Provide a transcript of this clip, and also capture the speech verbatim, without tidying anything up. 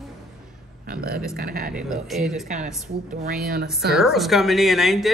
I love this kind of how that little edge is kind of swooped around or something. Curls coming in, ain't they?